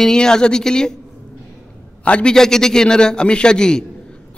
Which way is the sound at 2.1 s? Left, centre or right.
Left.